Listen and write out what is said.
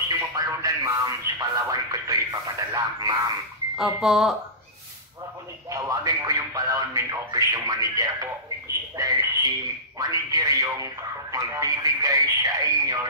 Yung mapaludan, ma'am, sa Palawan ko ito ipapadala, ma'am. Opo. Tawagan ko yung Palawan main office, yung manager po. Dahil si manager yung magbibigay sa inyo.